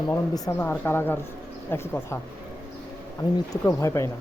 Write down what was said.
মরণ বিছানা আর কারাগার একই কথা। আমি মৃত্যুকেও ভয় পাই না।